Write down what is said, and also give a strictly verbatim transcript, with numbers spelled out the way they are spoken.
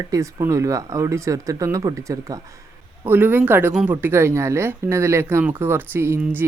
Teaspoon ഉലുവ അവിടെ ചേർത്തിട്ടൊന്ന് പൊട്ടിച്ചെടുക്കുക. ഉലുവയും കടുകും പൊട്ടിക്കഴിഞ്ഞാൽ പിന്നെ ഇതിലേക്ക് നമുക്ക് കുറച്ച് ഇഞ്ചി.